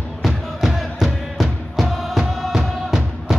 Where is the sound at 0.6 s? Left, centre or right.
Centre.